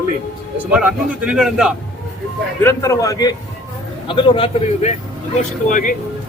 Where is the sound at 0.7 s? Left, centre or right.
Centre.